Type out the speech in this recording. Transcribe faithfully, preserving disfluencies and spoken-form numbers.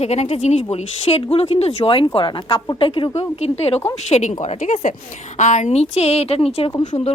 এখানে একটা জিনিস বলি, শেডগুলো কিন্তু জয়েন করা না, কাপড়টা কিরকম কিন্তু এরকম শেডিং করা, ঠিক আছে? আর নিচে এটার নিচে এরকম সুন্দর।